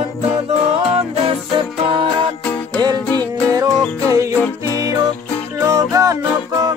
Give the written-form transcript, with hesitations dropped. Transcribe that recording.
Donde se paran, el dinero que yo tiro lo gano con.